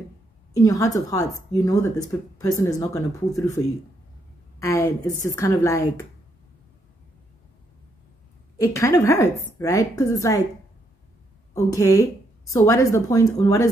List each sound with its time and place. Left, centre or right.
0.5 s a woman's voice: centre
8.5 s a woman's voice: centre
11.5 s a woman's voice: centre